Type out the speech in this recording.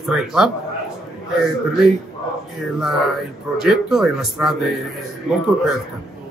Tre club. Per me il progetto e la strada è molto aperta.